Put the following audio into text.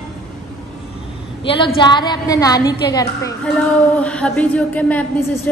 ये लोग जा रहे हैं अपने नानी के घर पे। हेलो, अभी जो कि मैं अपनी सिस्टर।